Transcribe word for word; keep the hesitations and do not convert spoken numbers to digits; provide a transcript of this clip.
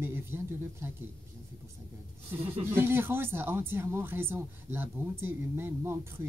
Et vient de le plaquer. Bien fait pour sa gueule. Lily Rose a entièrement raison. La bonté humaine manque cruellement.